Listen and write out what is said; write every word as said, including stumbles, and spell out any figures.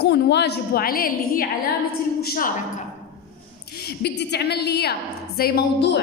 يكون واجبه عليه اللي هي علامة المشاركة. بدي تعمل لي اياه زي موضوع.